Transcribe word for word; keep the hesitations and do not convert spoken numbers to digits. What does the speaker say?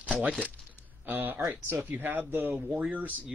I like it. Uh, all right, so if you had the Warriors, you